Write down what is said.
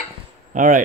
All right.